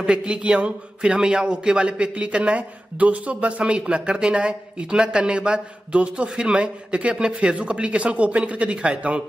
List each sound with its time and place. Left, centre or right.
0.0 s a man's voice: right